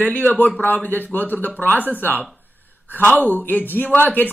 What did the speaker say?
Tell you about, probably just go through the process of how a jiva gets